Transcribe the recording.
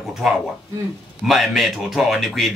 Kũtwawa. Maemete ũtwawa nĩ kwĩthĩwa.